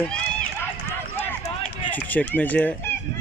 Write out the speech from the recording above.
Küçükçekmece.